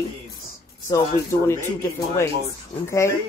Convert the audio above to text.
So we're doing it two different ways, okay?